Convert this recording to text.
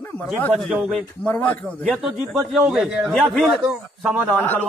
जी बच जाओगे, मरवा क्यों? ये तो जी बच जाओगे या फिर समाधान करवा।